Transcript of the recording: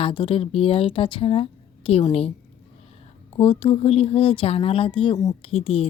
আদরের বিড়ালটা ছাড়া কেউ নেই। কৌতূহলী হয়ে জানালা দিয়ে উঁকি দিয়ে।